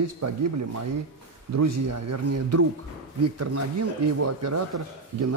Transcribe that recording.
Здесь погибли мои друзья, вернее, друг Виктор Ногин и его оператор Геннадий.